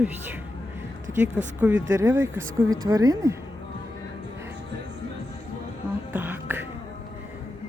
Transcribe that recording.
Такі казкові дерева і казкові тварини. Отак.